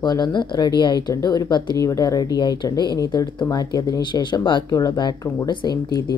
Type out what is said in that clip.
പോലെ ഒന്ന് റെഡി ആയിട്ടുണ്ട്. ഒരു പത്തിരി ഇവിടെ റെഡി ആയിട്ടുണ്ട്. ഇനി ഇതെടുത്ത് മാറ്റിയതിന് ശേഷം ബാക്കിയുള്ള ബാറ്ററും കൂടെ സെയിം രീതിയിൽ.